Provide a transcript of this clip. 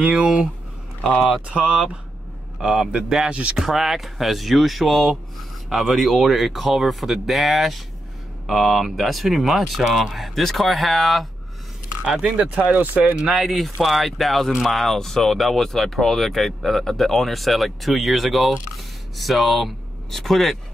New tub. The dash is cracked as usual. I've already ordered a cover for the dash. That's pretty much. This car have, I think the title said 95,000 miles. So that was like probably like the owner said like 2 years ago. So just put it.